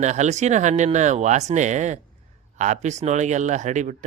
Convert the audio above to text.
ಹಲಸಿನ ಹಣ್ಣಿನ ವಾಸನೆ ಆಫೀಸ್ನೊಳಗೆಲ್ಲ ಹರಡಿಬಿಟ್ಟ.